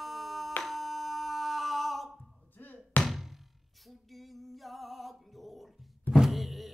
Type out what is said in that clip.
추진약률.